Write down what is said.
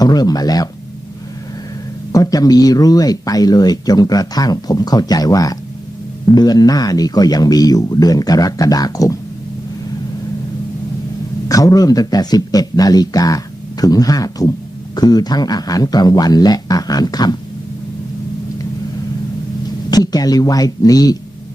เริ่มมาแล้ว ก็จะมีเรื่อยไปเลยจนกระทั่งผมเข้าใจว่า เดือนหน้านี้ก็ยังมีอยู่เดือนกรกฎาคม เขาเริ่มตั้งแต่ 11 นาฬิกาถึง 5 ทุ่มคือทั้งอาหารกลางวันและอาหารค่ำ ที่แกลลีไวท์นี้